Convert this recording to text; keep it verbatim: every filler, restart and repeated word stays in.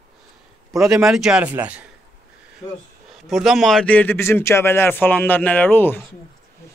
Bura deməli gəliblər. Burada Mahir deyirdi bizim gəvələr falanlar nələr olub.